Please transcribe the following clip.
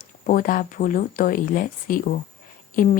ပိုတာဘူးလူတော်အီလက် CO အီမီ။